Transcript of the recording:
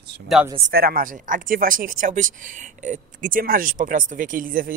Dobrze, sfera marzeń. A gdzie właśnie chciałbyś, gdzie marzysz po prostu, w jakiej lidze?